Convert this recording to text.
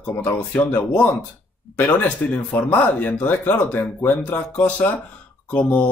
Como traducción de want, pero en estilo informal. Y entonces, claro, te encuentras cosas como